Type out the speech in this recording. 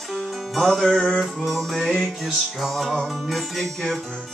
Mother Earth will make you strong if you give her.